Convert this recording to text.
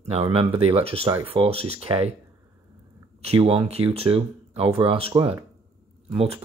Now remember, the electrostatic force is K, Q1, Q2 over R squared. Multiply.